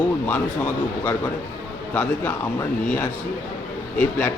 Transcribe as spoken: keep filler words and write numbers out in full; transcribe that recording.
মানুষ আমাকে উপকার করে, তাদেরকে আমরা নিয়ে আসি এই প্ল্যাটফর্ম।